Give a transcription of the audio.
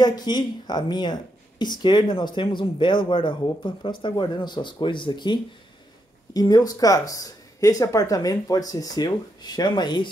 E aqui, à minha esquerda, nós temos um belo guarda-roupa para você estar guardando as suas coisas aqui. E, meus caros, esse apartamento pode ser seu. Chama aí.